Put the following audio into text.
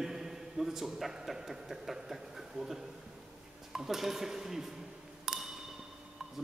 Nur dazu, tak, tak, tak, tak, tak, tak, oder? Und das ist effektiv. Also